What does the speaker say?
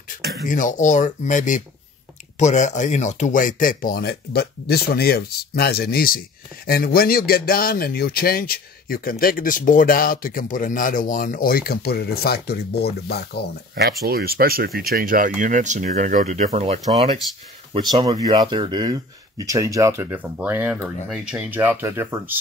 You know, or maybe put a you know, two-way tape on it. But this one here is nice and easy. And when you get done and you change, you can take this board out, you can put another one, or you can put a refactory board back on it. Absolutely, especially if you change out units and you're going to go to different electronics, which some of you out there do. You change out to a different brand, or you may change out to a different